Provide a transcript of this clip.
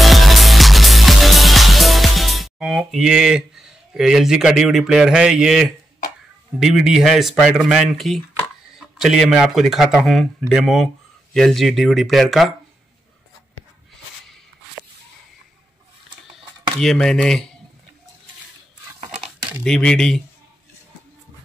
ये LG का DVD player है, ये DVD है स्पाइडरमैन की। चलिए मैं आपको दिखाता हूँ demo LG DVD player का। ये मैंने DVD।